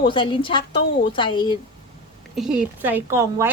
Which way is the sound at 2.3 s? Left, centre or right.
Centre.